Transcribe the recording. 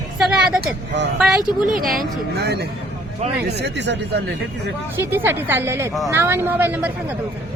सगळे आदत आहेत. हा. पळायची बोली आहे का यांची? नाही. नाही. हे शेतीसाठी चाललेले. शेतीसाठी चाललेले आहेत. हा. नाव आणि मोबाईल नंबर सांगा तुमचा.